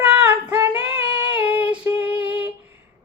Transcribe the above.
प्रार्थनेशी.